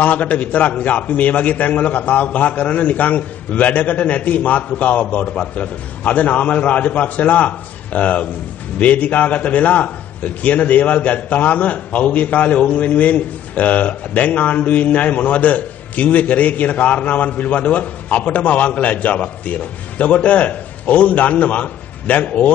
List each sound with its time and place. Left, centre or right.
0.0 s a man's voice: left